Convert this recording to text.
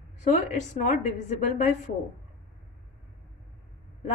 So it's not divisible by 4.